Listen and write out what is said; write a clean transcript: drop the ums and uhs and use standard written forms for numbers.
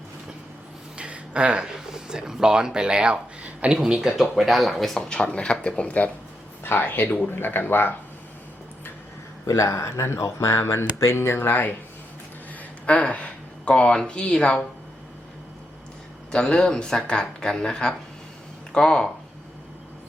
ใส่น้ำร้อนไปแล้ว อันนี้ผมมีกระจกไว้ด้านหลังไว้2ช็อตนะครับ เดี๋ยวผมจะ ถ่ายให้ดูด้วยแล้วกันว่า เวลานั่นออกมามันเป็นอย่างไร ก่อนที่เรา จะเริ่มสกัดกันนะครับ ก็